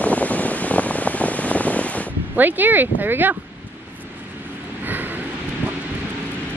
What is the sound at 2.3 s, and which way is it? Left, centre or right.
Speech, right.